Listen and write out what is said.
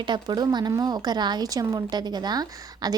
అప్పుడు మనము ఒక రాగి చెంబు ఉంటుంది కదా, అది.